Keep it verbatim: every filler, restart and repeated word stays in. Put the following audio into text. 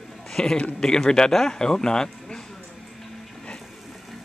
Digging for Dada? I hope not.